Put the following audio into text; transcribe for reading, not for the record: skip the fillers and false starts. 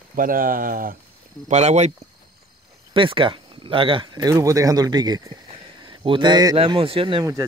Para Paraguay Pesca, acá, el grupo Tejando el Pique. Usted, La emoción es, muchachos.